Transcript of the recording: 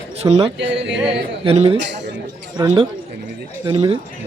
08 2 8.